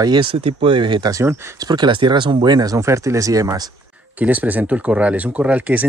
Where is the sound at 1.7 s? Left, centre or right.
Right.